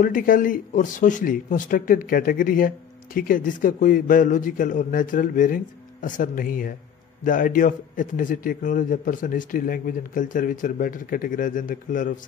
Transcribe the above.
Politically और socially constructed category है, ठीक है, जिसका कोई बायोलॉजिकल और नेचुरल बेरिंग असर नहीं है। The idea of ethnicity acknowledge a person history, language and culture which are better categorized than the color of।